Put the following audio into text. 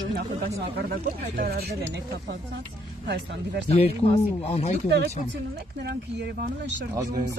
Նախագահի մակարդակով հայտարարվել է ներթափանցած Հայաստան դիվերսանտների մասին։ Երկու անհայտ Դուք ուղղությամբ։ տեղեկություն ունեք, նրանք Երևանում են շրջում։